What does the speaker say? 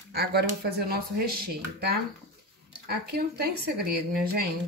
Agora eu vou fazer o nosso recheio, tá? Aqui não tem segredo, minha gente.